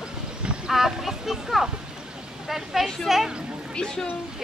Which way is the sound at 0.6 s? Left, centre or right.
Centre.